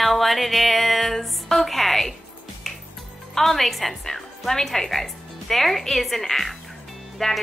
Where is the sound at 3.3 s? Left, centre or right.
Centre.